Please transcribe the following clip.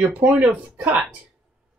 Your point of cut.